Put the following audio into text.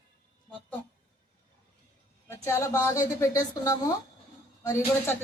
మొత్తం. మరి చాలా బాగా అయితే పెట్టేసుకున్నాము. మరి కూడా చక్కగా.